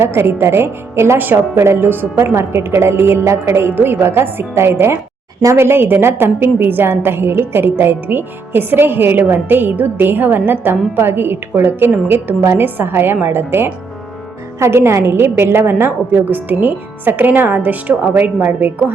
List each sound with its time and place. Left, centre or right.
0.0 s a woman's voice: right
1.2 s a woman's voice: right
8.0 s a woman's voice: right
14.7 s a woman's voice: right
16.1 s speech: right